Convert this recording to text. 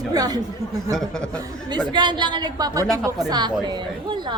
Grand. Miss Grand lang ang nagpapatibok Wala ka pa rin sa akin. boyfriend? Wala.